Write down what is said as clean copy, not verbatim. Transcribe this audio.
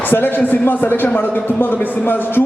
Selection, cinema selection ಮಾಡೋದಕ್ಕೆ ತುಂಬಾ ಕಮ್ಮಿ ಸಿನಿಮಾ.